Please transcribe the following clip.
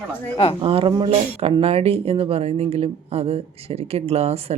ആറന്മുള കണ്ണാടി എന്ന് പറയുന്നെങ്കിലും അത് ശരിക്കും ഗ്ലാസ്.